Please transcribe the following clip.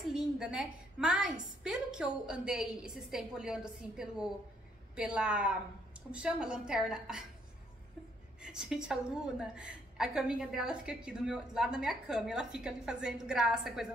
Linda, né? Mas, pelo que eu andei esses tempos olhando assim, pela, como chama? Lanterna. Gente, a Luna, a caminha dela fica aqui lá na minha cama, ela fica ali fazendo graça, coisa.